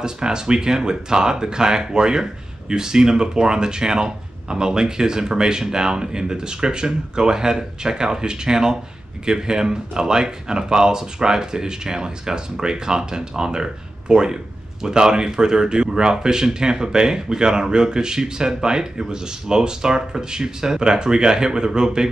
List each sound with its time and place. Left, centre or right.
0.0 s speech: centre